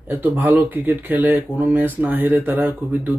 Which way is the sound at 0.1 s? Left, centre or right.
Right.